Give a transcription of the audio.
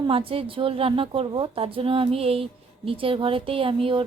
মাছের ঝোল রান্না করব, তার জন্য আমি এই নিচের ঘরেতেই আমি ওর।